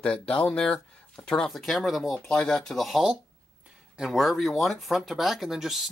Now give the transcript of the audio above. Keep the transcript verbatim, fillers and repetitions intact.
That down there. I'll turn off the camera, then we'll apply that to the hull and wherever you want it, front to back, and then just